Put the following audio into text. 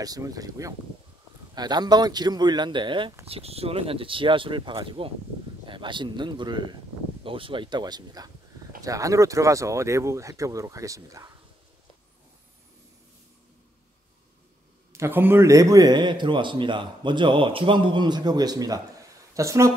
말씀을 드리고요. 난방은 기름 보일러인데 식수는 현재 지하수를 파가지고 맛있는 물을 먹을 수가 있다고 하십니다. 자, 안으로 들어가서 내부 살펴보도록 하겠습니다. 자, 건물 내부에 들어왔습니다. 먼저 주방 부분을 살펴보겠습니다. 자, 수납